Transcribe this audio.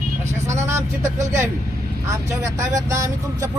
प्रशासनानं आमची दखल घ्यावी. आमच्या व्यथा वेदना आम्ही तुमच्या.